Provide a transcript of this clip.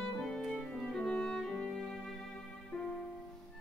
(no speech)